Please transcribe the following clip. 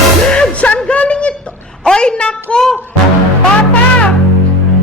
God, saan galing ito? Oy, nako! Papa!